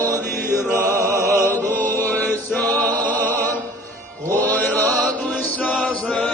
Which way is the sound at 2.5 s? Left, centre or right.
Left.